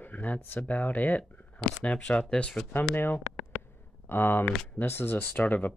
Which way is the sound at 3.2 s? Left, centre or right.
Centre.